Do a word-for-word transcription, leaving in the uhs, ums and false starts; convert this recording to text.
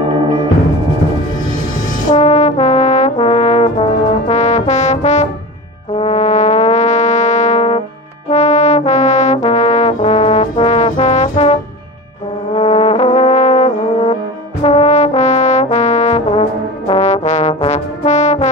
(no speech)